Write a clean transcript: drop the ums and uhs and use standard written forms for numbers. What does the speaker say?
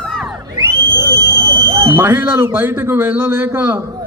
మహిళలు బయటకు వెళ్ళలేక.